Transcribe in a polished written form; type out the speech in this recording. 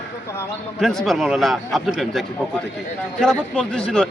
Principal মাওলানা আব্দুল কাইয়ুম জাকির পক্ষ থেকে। খেলাফত মজলিস যেন।